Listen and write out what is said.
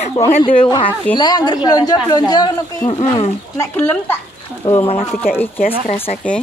Wonge duwe waki. Lah anggere blonjo-blonjo ngono kuwi. Nek gelem tak. Oh, malah dikei, guys, kreseke.